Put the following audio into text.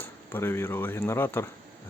Перевірили генератор.